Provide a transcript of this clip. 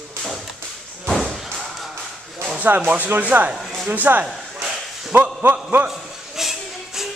Go inside, Marcus. Go inside. Go inside. Book, book, book.